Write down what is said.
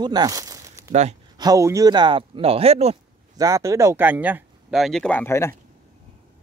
Chút nào. Đây, hầu như là nở hết luôn, ra tới đầu cành nhá. Đây như các bạn thấy này.